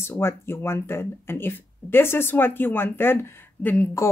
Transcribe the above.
What you wanted. And if this is what you wanted, then go.